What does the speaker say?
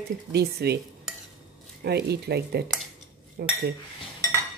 This way. I eat like that. Okay.